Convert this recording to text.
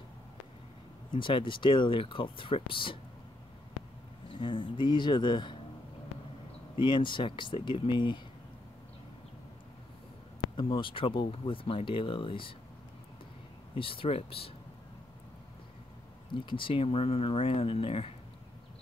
Inside this daylily are called thrips. And these are the insects that give me the most trouble with my daylilies, is thrips. You can see them running around in there.